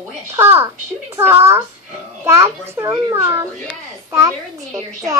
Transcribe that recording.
Tall, tall. That's to Mom. That's to Dad.